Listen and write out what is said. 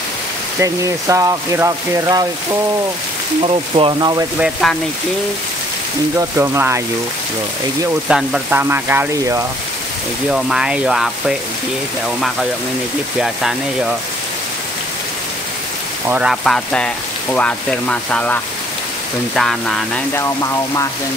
Sing iso kira-kira iku ngrubuhno wit-witan iki engko do mlayu. Lho, iki udan pertama kali ya. Iki omahe ya apik iki, nek omah kaya ngene iki biasane ya ora patek kuwatir masalah bencana. Nek omah-omah sing